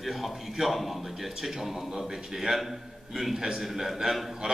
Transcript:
Hakiki anlamda, gerçek anlamda bekleyen müntezirlerden.